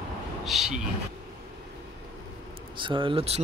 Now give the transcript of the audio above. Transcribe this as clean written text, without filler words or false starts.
She. So it looks